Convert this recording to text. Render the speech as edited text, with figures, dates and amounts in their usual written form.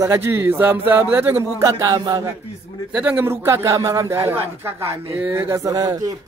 Saka chii, musatonge muri kukakama ka. Musatonge muri kukakama ka mudhara. Aiwa, ndikakame. Kasaka.